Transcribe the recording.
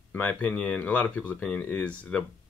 In my opinion, a lot of people's opinion, is the